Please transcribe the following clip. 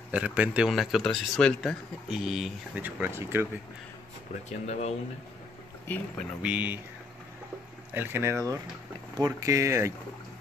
De repente una que otra se suelta y de hecho por aquí creo que por aquí andaba una. Y bueno, vi el generador porque